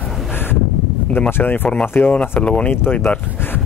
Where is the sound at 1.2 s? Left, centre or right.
Left.